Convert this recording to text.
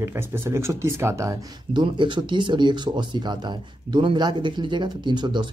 का स्पेशल 130 का आता है, दोनों 130 और 180 का आता है, दोनों मिला के देख लीजिएगा तो 310।